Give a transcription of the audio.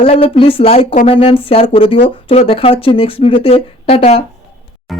লাগলে please like, comment and share করে দিও। চলো, দেখা হচ্ছে নেক্সট ভিডিওতে। টাটা।